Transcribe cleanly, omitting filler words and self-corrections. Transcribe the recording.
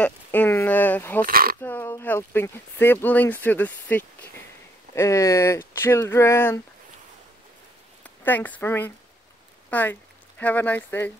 In hospital, helping siblings to the sick children. Thanks for me. Bye. Have a nice day.